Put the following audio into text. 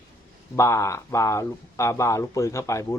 บ่าลูกปืนเข้าไปบู